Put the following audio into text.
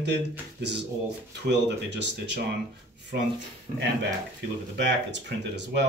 This is all twill that they just stitch on front and back. If you look at the back, it's printed as well.